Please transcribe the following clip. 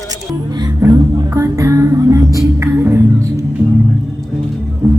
রূপকথা নাচ।